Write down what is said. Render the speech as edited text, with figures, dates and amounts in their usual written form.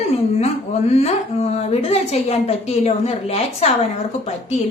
നിന്നും ഒന്ന് വിടുതൽ ചെയ്യാൻ പറ്റിയില്ല, ഒന്ന് റിലാക്സ് ആവാൻ അവർക്ക് പറ്റിയില്ല.